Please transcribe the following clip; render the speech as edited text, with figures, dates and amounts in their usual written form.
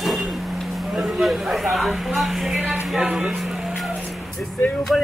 इससे ऊपर।